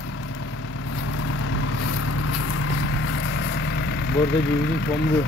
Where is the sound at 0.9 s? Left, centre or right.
Left.